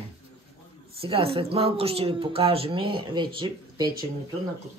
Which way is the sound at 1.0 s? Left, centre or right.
Centre.